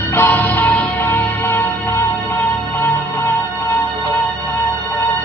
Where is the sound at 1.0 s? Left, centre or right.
Left.